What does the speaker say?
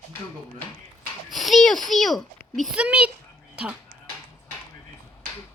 진짠가 보네. See you, see you. 믿습니다.